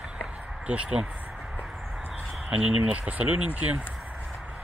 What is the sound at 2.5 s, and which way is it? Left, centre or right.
Speech, right.